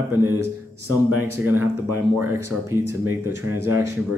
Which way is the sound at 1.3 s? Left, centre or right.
Centre.